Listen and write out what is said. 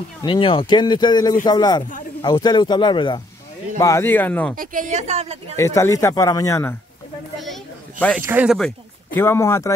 Niño, ¿quién de ustedes le gusta hablar? A usted le gusta hablar, ¿verdad? Va, díganos. Es que yo estaba platicando. ¿Está lista para mañana? Sí. Vaya, cállense pues. ¿Qué vamos a traer?